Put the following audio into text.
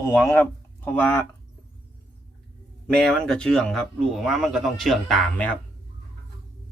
หวงครับ เพราะว่า แม่มันก็เชื่องครับ ลูกออกมามันก็ต้องเชื่องตามไหมครับ